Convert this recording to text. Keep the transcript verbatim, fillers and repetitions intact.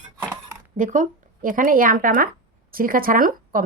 দেখুন, এখানে এই আমটা আমার ছিলকা ছাড়ানো কম।